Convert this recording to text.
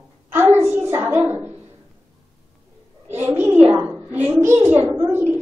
Hablan sin saber. La envidia, no.